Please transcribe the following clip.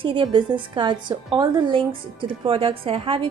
See their business cards, so all the links to the products I have you